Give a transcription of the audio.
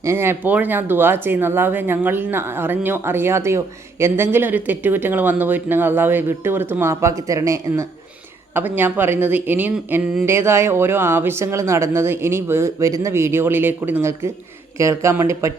ഞാൻ എപ്പോഴും ദുആ ചെയ്യുന്നു, അള്ളാഹുവെ ഞങ്ങളിൽ നിന്ന് അറിഞ്ഞോ അറിയാതെയോ എന്തെങ്കിലും ഒരു തെറ്റുകുറ്റങ്ങൾ വന്നു പോയിട്ടുണ്ടെങ്കിൽ അള്ളാഹുവെ വിട്ടുപുറത്ത് മാപ്പാക്കി തരണേ എന്ന്. അപ്പം ഞാൻ പറയുന്നത് ഇനിയും എന്റേതായ ഓരോ ആവശ്യങ്ങൾ നടന്നത് ഇനി വരുന്ന വീഡിയോകളിലേക്ക് കൂടി നിങ്ങൾക്ക് കേൾക്കാൻ വേണ്ടി പറ്റും.